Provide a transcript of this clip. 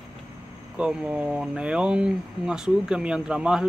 Como neón, un azul que mientras más